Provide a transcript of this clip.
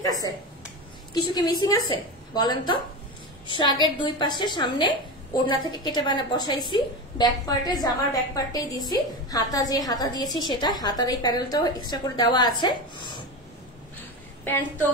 আছে? কিছু কি মিসিং আছে বলেন তো? শ্রাগের দুই পাশে সামনে ওড়না থেকে কেটে বানা বসাইছি, ব্যাক পার্টে জামার ব্যাক পার্টেই দিছি, হাতা যে হাতা দিয়েছি সেটা হাতার এই প্যানেলটাও এক্সট্রা করে দেওয়া আছে। প্যান্ট তো।